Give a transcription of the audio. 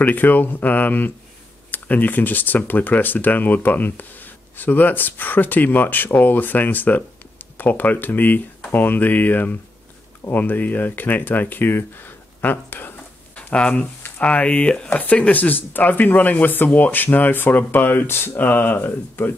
Pretty cool. And you can just simply press the download button. So that's pretty much all the things that pop out to me on the ConnectIQ app. I think this is, I've been running with the watch now for about